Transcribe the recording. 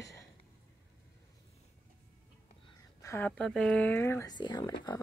Papa Bear. Let's see how much Papa